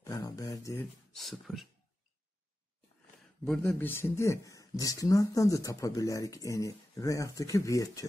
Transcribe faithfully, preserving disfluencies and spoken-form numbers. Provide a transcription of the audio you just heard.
Bərabərdir sıfır. Burada biz indi diskriminantdan da tapa bilərik n-i və yaxud da ki Viet.